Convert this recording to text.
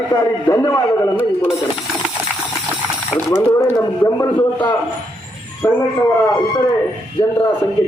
ಅಧಿಕಾರಿ ಧನ್ಯವಾದಗಳನ್ನು ಈ ಮೂಲಕ. ಅದಕ್ಕೆ ಬಂಧುಗಳೇ, ನಮ್ಗೆ ಬೆಂಬಲಿಸುವಂತ ಸಂಘಟನೆಯವರ ಇತರೆ ಜನರ ಸಂಖ್ಯೆ.